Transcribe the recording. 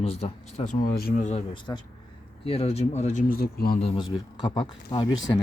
İstersen o aracımızda göster. Diğer aracımızda kullandığımız bir kapak. Daha bir sene.